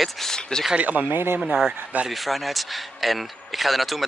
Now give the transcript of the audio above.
Dus ik ga jullie allemaal meenemen naar Walibi Fright Nights. En ik ga er naartoe met